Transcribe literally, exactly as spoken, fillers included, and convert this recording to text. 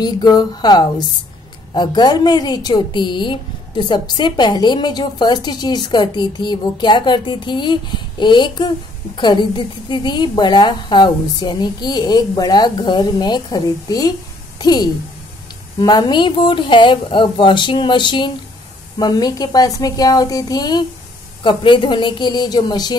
Big house. अगर मैं rich होती तो सबसे पहले मैं जो फर्स्ट चीज करती थी वो क्या करती थी? एक खरीदती थी बड़ा हाउस, यानी कि एक बड़ा घर मैं खरीदती थी। Mummy would have a washing machine. Mummy के पास में क्या होती थी? कपड़े धोने के लिए जो मशीन।